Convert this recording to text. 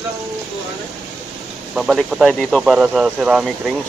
Babalik pa tayo dito para sa ceramic ring.